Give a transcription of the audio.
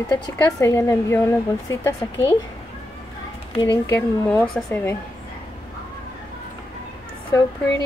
Esta, chicas, ella le envió unas bolsitas aquí. Miren qué hermosa se ve. So pretty.